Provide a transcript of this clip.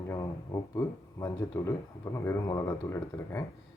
கொஞ்சம் உப்பு, மஞ்சத்தூள், அப்புறம் வெறும் மிளகாத்தூள் எடுத்திருக்கேன்.